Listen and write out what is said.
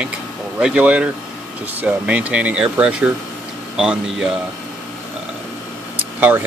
Or regulator, just maintaining air pressure on the power.